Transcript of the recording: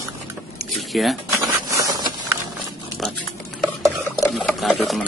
3, 4. Ini kita aduk teman.